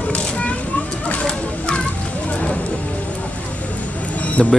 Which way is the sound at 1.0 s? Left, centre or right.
Centre.